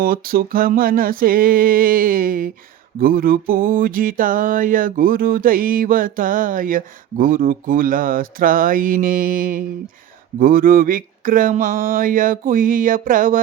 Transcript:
ಸುಖ ಮನಸೇ. ಗುರುಪೂಜಿತಾಯ ಗುರುದೈವತಾಯ ಗುರುಕುಲಾಸ್ತ್ರಾಯಿನೇ ಗುರುವಿಕ್ರಮಾಯ ಗುಹ್ಯ.